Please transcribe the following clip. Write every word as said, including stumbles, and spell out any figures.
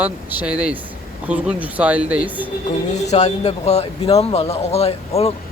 Şeydeyiz. Kuzguncuk sahildeyiz. Kuzguncuk sahilinde bu kadar bina mı var lan? O kadar oğlum.